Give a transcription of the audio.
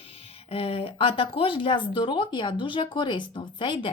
А також для здоров'я дуже корисно в цей день.